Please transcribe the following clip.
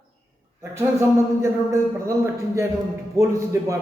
రక్షణకు సంబంధించినటువంటి ప్రజలను రక్షించేటువంటి పోలీసు డిపార్ట్మెంట్.